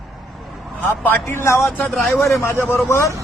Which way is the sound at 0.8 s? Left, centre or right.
Left.